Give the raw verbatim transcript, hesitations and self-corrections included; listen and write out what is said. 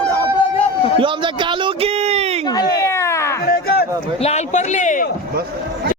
यो आमचा कालू किंग. लाल परले.